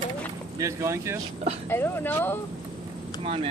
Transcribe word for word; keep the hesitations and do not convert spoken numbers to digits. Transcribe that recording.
You guys going to? I don't know. Come on, man.